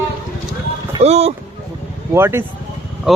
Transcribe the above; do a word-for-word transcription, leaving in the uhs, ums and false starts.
Oh, what is?